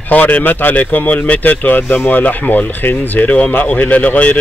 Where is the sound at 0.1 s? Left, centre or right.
Left.